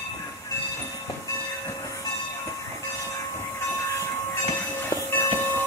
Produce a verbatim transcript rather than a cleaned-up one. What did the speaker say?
(no speech)